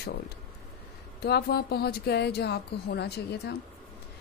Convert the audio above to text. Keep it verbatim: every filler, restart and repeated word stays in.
तो आप वहाँ पहुँच गए जहाँ आपको होना चाहिए था।